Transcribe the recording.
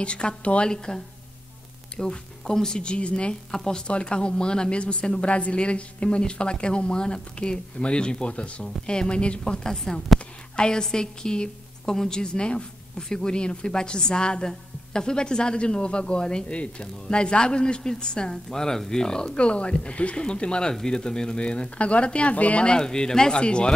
Católica, eu, como se diz, né? Apostólica romana, mesmo sendo brasileira, a gente tem mania de falar que é romana, porque... É mania de importação. É, mania de importação. Aí eu sei que, como diz, né, o figurino, fui batizada. Já fui batizada de novo agora, hein? Eita, nossa. Nas águas no Espírito Santo. Maravilha. Oh, glória. É por isso que o nome tem maravilha também no meio, né? Agora tem a ver, né? Maravilha. Né, Cid? Agora.